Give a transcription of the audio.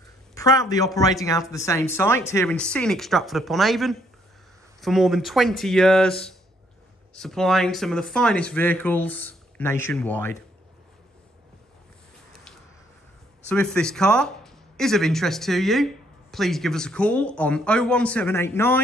Proudly operating out of the same site here in scenic Stratford-upon-Avon for more than 20 years, supplying some of the finest vehicles nationwide. So if this car is of interest to you, please give us a call on 01789